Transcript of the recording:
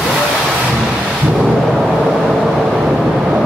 (no speech)